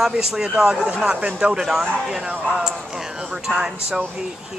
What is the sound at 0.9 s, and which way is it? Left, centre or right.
A woman's voice, right.